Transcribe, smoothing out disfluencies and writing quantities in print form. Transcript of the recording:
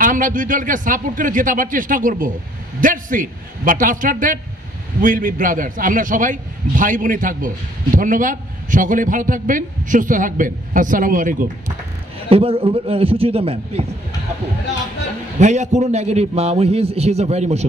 আমরা দুই দলকে সাপোর্ট করে জেতাবার চেষ্টা করব, that's it. But after that will be brothers. আমরা সবাই ভাই বোনই থাকবো। ধন্যবাদ, সকলে ভালো থাকবেন, সুস্থ থাকবেন। আসসালামু আলাইকুম। এবার সুচরিতা ম্যাম, প্লিজ। ভাইয়া, কোনো নেগেটিভ মা, she is a very emotional.